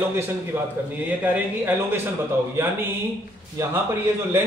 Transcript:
Elongation की बात करनी है। ये कह रहे हैं कि एलोंगेशन बताओ, यानी यहां पर ये जो लेंथ।